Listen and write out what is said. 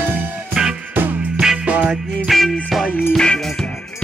Подними свои глаза.